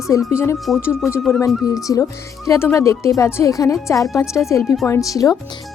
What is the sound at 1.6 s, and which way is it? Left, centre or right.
Speech, left.